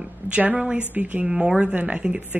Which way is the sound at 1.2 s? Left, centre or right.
Centre.